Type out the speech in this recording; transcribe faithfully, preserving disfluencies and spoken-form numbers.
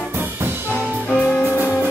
(no speech)